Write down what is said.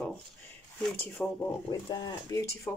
Beautiful book with beautiful